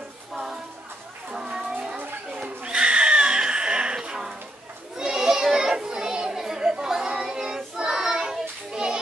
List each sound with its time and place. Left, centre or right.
0.3 s music: centre
1.3 s cat: centre
2.0 s a sound: right
2.6 s neigh: centre
4.9 s children playing: centre